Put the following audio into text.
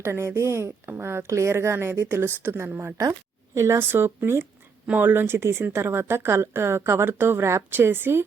అనేది క్లియర్గా అనేది తెలుస్తుంది అనమాట. ఇలా సోప్ని మౌల్డ్లోంచి తీసిన తర్వాత కవర్తో వ్రాప్ చేసి.